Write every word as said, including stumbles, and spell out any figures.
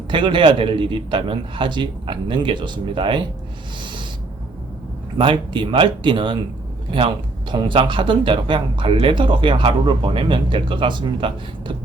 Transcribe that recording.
선택을 해야 될 일이 있다면 하지 않는 게 좋습니다. 말띠, 말띠는 그냥 통상 하던 대로 그냥 관례대로 그냥 하루를 보내면 될 것 같습니다.